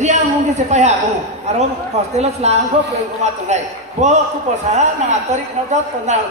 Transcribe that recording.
Reang ong khe se pai ha bung. Aro hostel wo chla ong pho broi ong pho ma tongnai. Bo khupo sa ha, nang 8 tarik no joto nang.